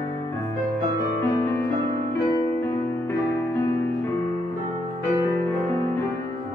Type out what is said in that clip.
(no speech)